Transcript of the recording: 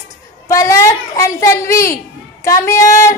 Palak and Tanvi, come here.